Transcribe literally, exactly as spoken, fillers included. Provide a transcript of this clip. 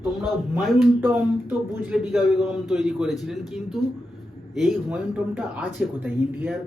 তোমরা হুমায়ুন টম তো বুঝলে বিবি বেগম তৈরি করেছিলেন, কিন্তু এই হুমায়ুন টমটা আছে কোথায়? ইন্ডিয়ার?